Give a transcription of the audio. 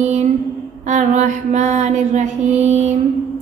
Ar-Rahmanir Rahim.